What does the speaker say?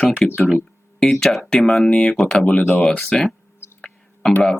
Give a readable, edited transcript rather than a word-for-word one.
সংক্ষিপ্ত রূপ। এই চারটি মান নিয়ে কথা বলে দেওয়া আছে। আমরা।